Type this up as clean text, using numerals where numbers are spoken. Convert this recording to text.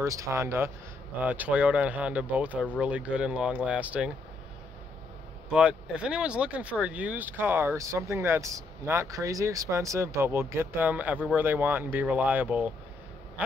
First Honda. Toyota and Honda both are really good and long-lasting. But if anyone's looking for a used car, something that's not crazy expensive, but will get them everywhere they want and be reliable, I